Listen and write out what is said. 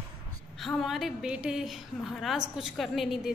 हमारे बेटे महाराज कुछ करने नहीं देते।